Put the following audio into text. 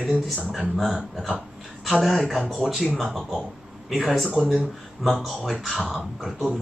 เรื่องที่สำคัญมากนะครับ ถ้าได้การ coaching มาประกอบ มีใครสักคนหนึ่งมาคอยถามกระตุ้น